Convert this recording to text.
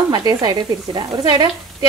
മറ്റേ സൈഡ് തിരിച്ചിടാം. ഒരു സൈഡ്.